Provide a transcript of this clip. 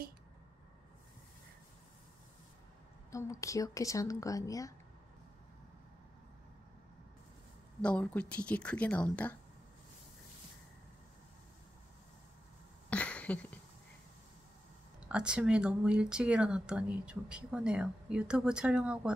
너무 귀엽게 자는 거 아니야? 너 얼굴 되게 크게 나온다? 아침에 너무 일찍 일어났더니 좀 피곤해요. 유튜브 촬영하고.